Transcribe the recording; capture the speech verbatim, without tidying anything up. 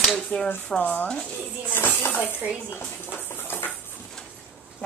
Right there in front. He's eating my seed like crazy.